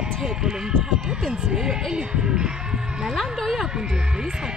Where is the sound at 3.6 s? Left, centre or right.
Centre.